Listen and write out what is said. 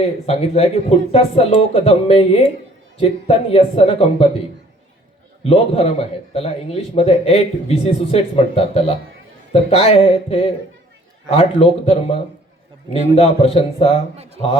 सांगितलं आहे की फुट्टस्स लोक धम्मेही चित्तन यस्सन कंपती. लोकधर्म आहेत, त्याला इंग्लिशमध्ये 8 विसिसुसेट्स म्हणतात त्याला. तर काय आहेत हे 8 लोकधर्म? निंदा, प्रशंसा, हा.